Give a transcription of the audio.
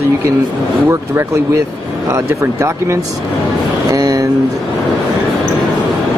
You can work directly with different documents, and